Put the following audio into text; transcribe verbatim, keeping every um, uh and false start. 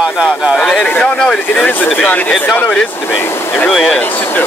No, no, it, it, no, no. It, it is a debate. It, no, no, it is a debate. It really is.